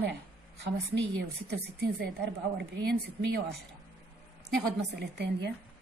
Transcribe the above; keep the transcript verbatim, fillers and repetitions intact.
خمسمية وستة وستين زائد أربعة وأربعين ستمية وعشرة. ناخد مسألة تانية.